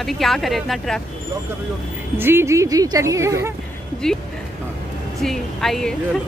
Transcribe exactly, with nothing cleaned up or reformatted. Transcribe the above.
अभी क्या करें, इतना ट्रैफिक। कर रही हो? जी जी जी चलिए जी। हाँ। जी आइए।